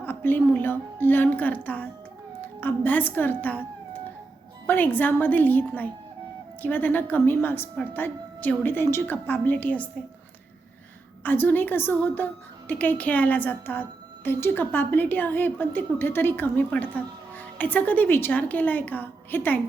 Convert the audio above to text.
आपली मुलं लर्न करतात, अभ्यास करतात, पण एक्झाममध्ये लिहित नाही किंवा त्यांना कमी मार्क्स पडतात जेवढी त्यांची कपॅबिलिटी असते. अजून एक असं होतं, ते काही खेळायला जातात, त्यांची कपॅबिलिटी आहे पण ते कुठेतरी कमी पडतात. याचा कधी विचार केला आहे का? हे.